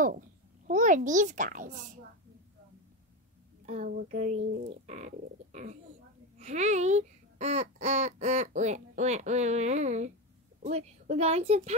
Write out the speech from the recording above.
Oh, who are these guys? We're going, hi. We're going to